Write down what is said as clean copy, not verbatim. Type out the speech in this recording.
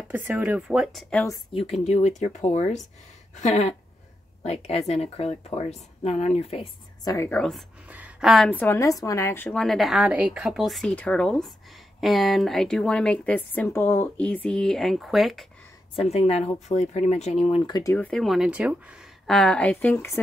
Episode of what else you can do with your pours. Like as in acrylic pours, not on your face. Sorry, girls. So on this one, I actually wanted to add a couple sea turtles, and I do want to make this simple, easy, and quick. Something that hopefully pretty much anyone could do if they wanted to. I think